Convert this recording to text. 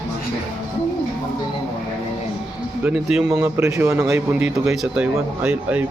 Ganito yung mga presyo ng iPhone dito guys sa Taiwan.